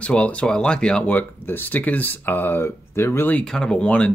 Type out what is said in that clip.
So I like the artwork. The stickers, they're really kind of a one and